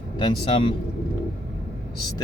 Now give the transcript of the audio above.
Ten sam.